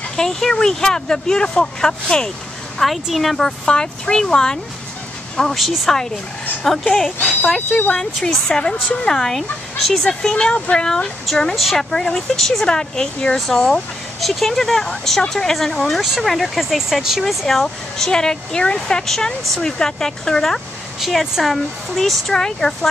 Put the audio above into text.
Okay, here we have the beautiful Cupcake, ID number 531. Oh, she's hiding. Okay, 531-3729. She's a female brown German Shepherd, and we think she's about 8 years old. She came to the shelter as an owner surrender because they said she was ill. She had an ear infection, so we've got that cleared up. She had some flea strike or fly